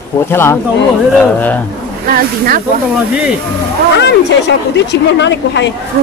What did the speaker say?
Ua thiab los? Là gì nó của? Ăn chơi sao cũng đi chỉ muốn nó đi của hay.